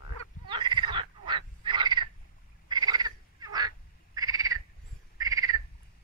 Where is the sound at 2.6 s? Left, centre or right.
Centre.